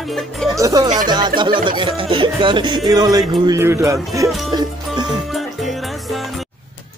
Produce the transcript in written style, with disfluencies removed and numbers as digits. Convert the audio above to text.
Ada atas ada kayak irole guyu dan.